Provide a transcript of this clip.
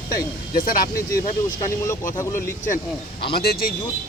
একটাই যে স্যার, আপনি যেভাবে উস্কানিমূলক কথাগুলো লিখছেন, আমাদের যে ইউথ।